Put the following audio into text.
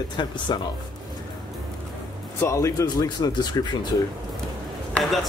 Get 10% off. So I'll leave those links in the description too. And that's